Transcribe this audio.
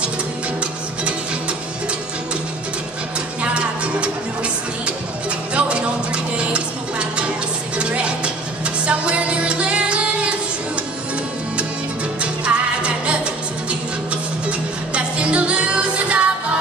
To lose. Now I've got no sleep, going on 3 days, smoke my last cigarette. Somewhere near Atlanta, it's true. I got nothing to lose, nothing to lose, and I've